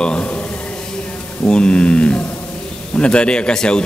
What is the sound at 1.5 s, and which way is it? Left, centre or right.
Speech, centre.